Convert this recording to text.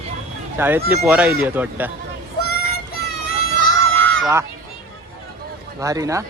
शाळेतली पोरा येली आहेत वाटतं. वा, भारी ना.